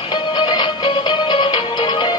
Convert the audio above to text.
(no speech)